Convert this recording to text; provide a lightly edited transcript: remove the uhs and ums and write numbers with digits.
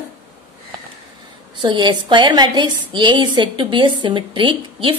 So a square matrix A is said to be a symmetric if